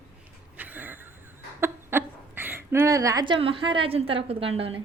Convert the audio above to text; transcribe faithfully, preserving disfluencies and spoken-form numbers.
ನೋಡ, ರಾಜ ಮಹಾರಾಜನ್ ಥರ ಕುತ್ಕೊಂಡವನೆ.